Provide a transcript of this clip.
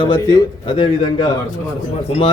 అదేవిధంగా కుమార్.